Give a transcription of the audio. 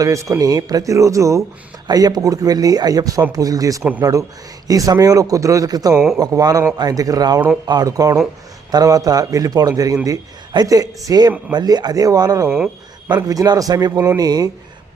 వేసుకొని ప్రతిరోజు అయ్యప్ప గుడికి వెళ్ళి అయ్యప్ప స్వామి పూజలు చేసుకుంటున్నాడు. ఈ సమయంలో కొద్ది రోజుల క్రితం ఒక వానరం ఆయన దగ్గర రావడం, ఆడుకోవడం, తర్వాత వెళ్ళిపోవడం జరిగింది. అయితే సేమ్ మళ్ళీ అదే వానరం మనకు విజయనగరం సమీపంలోని